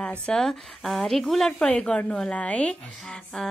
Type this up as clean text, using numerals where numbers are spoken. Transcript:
छ। रेगुलर प्रयोग गर्नु होला है।